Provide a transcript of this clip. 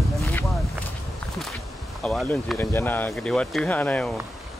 Awak lôn cit rencana keudeh watèe hana nyoe.